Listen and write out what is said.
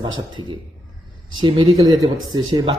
বাসার থেকে, সে মেডিকেলে যেতে পারতেছে, সে।